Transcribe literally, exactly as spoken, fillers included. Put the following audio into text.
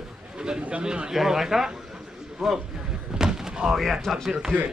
Let him come in on you. Yeah, you like that? Whoa. Oh yeah, tucks it. Let's do it.